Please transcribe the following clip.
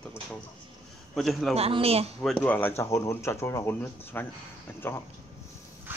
ទឹកចូលមកចេះឡើយ ដាក់នេះ វិញយកឡើងចាស់ហ៊ុនហ៊ុនចាស់ចូលហ៊ុនឆ្ងាញ់ចោះ។